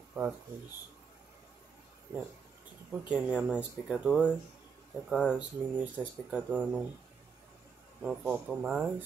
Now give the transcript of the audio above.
Preocupado com isso. Tudo porque minha mãe é explicadora, e agora os meninos da explicadora não voltam mais.